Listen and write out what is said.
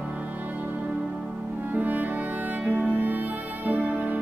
(no speech)